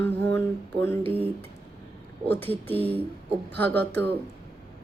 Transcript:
ব্রাহ্মণ, পণ্ডিত, অতিথি, অভ্যাগত।